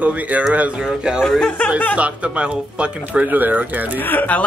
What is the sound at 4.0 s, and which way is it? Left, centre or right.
Speech, left.